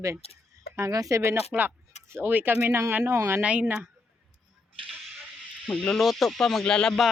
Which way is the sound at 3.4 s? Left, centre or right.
Right.